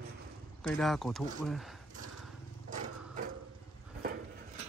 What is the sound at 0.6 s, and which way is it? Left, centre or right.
Speech, centre.